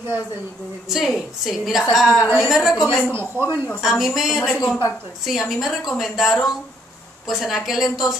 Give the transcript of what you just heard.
Sí, mira, a mí me como joven, o sea, a mí me ¿cómo es el impacto? Sí, a mí me recomendaron, pues en aquel entonces.